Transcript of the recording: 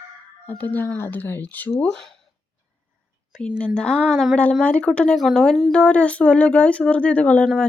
അപ്പം ഞങ്ങളത് കഴിച്ചു. പിന്നെന്താ, നമ്മുടെ അലമാരിക്കുട്ടനെ കൊണ്ടോ, എന്തോ രസമല്ലേ ഗൈസ്, വെറുതെ ഇത് കളയണം.